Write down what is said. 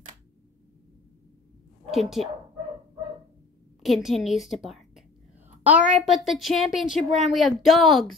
Continues to bark. All right, but the championship round, we have dogs.